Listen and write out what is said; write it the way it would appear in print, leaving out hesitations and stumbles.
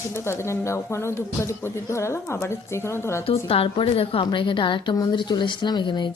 ছিল, তাদের আমরা ওখানেও ধূপকাঠি প্রদীপ ধরালাম, আবার এখানেও ধরাচ্ছি। তো তারপরে দেখো আমরা এখানে আর একটা মন্দিরে চলে এসেছিলাম। এখানে।